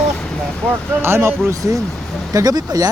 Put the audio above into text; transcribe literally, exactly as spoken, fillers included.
Ay, mga frozen. Kagabi pa yan.